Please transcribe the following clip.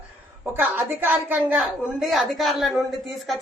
ఒక అధికారికంగా ఉండి అధికారుల నుండి తీసుకొచ్చి.